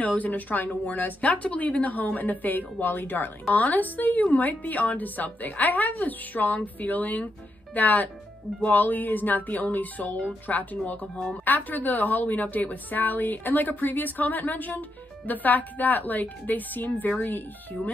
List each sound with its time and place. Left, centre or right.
0.0 s a woman's voice: left
3.5 s a woman's voice: left